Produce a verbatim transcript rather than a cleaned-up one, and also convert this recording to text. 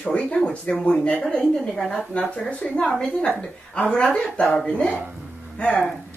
醤油がうちでもういないからいいんじゃねえかなってなって、それが飴でなくて油でやったわけね。はい。